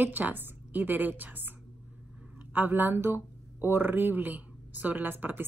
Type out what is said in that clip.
Hechas y derechas, hablando horrible sobre las participantes.